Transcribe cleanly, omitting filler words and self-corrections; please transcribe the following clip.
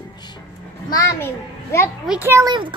Mommy, we can't leave the